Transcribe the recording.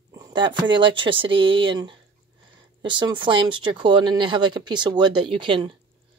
That for the electricity, and there's some flames which are cool, and then they have like a piece of wood that you can